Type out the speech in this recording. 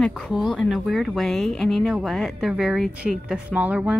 Kind of cool in a weird way, and you know what? They're very cheap. The smaller ones.